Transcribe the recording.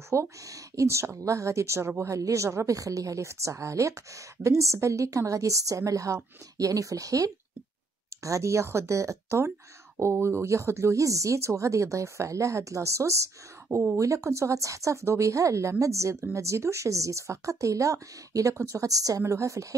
ان شاء الله غادي تجربوها، اللي جرب يخليها لي في التعاليق. بالنسبة اللي كان غادي يستعملها يعني في الحين، غادي ياخذ الطون وياخذ له الزيت وغادي يضيف على هاد la sauce. وإلا كنتو غتحتفظوا بها لا ما تزيدوش الزيت، فقط الا كنتو غتستعملوها في الحين.